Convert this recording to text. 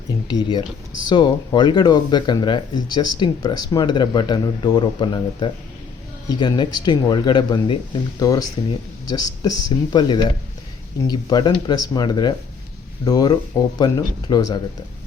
Interior. So ಒಳಗಡೆ ಹೋಗ್ಬೇಕಂದ್ರೆ ಇಲ್ಲಿ ಜಸ್ಟ್ ಹಿಂಗೆ ಪ್ರೆಸ್ ಮಾಡಿದ್ರೆ button, door open ಆಗುತ್ತೆ. ಈಗ ನೆಕ್ಸ್ಟ್ ಹಿಂಗೆ ಒಳಗಡೆ ಬಂದು ನಿಮ್ಗೆ ತೋರಿಸ್ತೀನಿ. ಜಸ್ಟ್ ಸಿಂಪಲ್ ಇದೆ. ಹಿಂಗೆ ಬಟನ್ ಪ್ರೆಸ್ ಮಾಡಿದ್ರೆ door open close ಆಗುತ್ತೆ.